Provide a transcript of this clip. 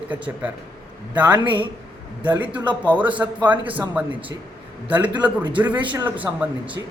చెప్పారు. దాన్ని దళితుల పౌరసత్వానికి సంబంధించి, దళితులకు రిజర్వేషన్లకు సంబంధించి.